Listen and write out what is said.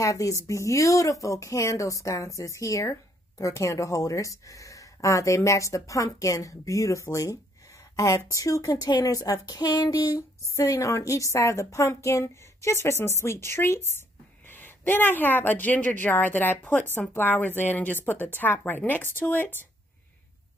I have these beautiful candle sconces here, or candle holders. They match the pumpkin beautifully. I have two containers of candy sitting on each side of the pumpkin just for some sweet treats. Then I have a ginger jar that I put some flowers in and just put the top right next to it.